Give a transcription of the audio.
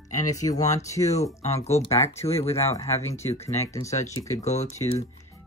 And if you want to go back to it without having to connect and such, you could go to